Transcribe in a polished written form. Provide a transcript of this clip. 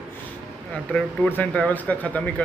Tours and travels का ख़त्म ही कर।